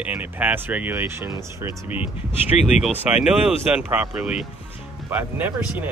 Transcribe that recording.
And it passed regulations for it to be street legal, so I know it was done properly, but I've never seen